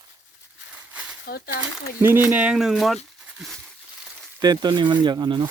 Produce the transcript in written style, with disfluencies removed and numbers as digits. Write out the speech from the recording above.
เขาตาไม่ค่อยดี นี่ นี่แหนงหนึ่งหมด แต่ต้นนี้มันอยากอันนั้นเนาะ